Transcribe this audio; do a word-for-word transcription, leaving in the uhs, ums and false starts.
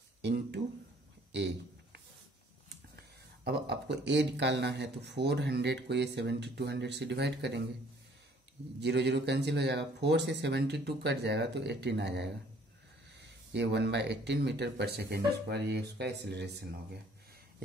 into a. अब आपको ए निकालना है तो फोर हंड्रेड को ये seventy two hundred से डिवाइड करेंगे, zero zero cancel हो जाएगा, फोर से seventy two cut जाएगा तो एटीन आ जाएगा। ये one by eighteen meter per second square, ये उसका एक्सेलरेशन हो गया।